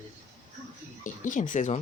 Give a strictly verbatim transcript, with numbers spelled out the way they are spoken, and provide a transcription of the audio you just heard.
Yeni sezon.